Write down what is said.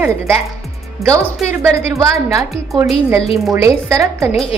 ನಡೆದಿದೆ. ಗೌಸ್ಪೀರ್ ಬರೆದಿರುವ ನಾಟಿ ಕೋಳಿ ನಲ್ಲಿ ಮೂಳೆ ಸರಕ್ಕನೆ.